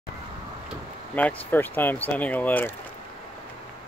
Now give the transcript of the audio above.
Mac's first time sending a letter.